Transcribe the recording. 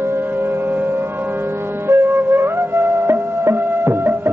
(no speech)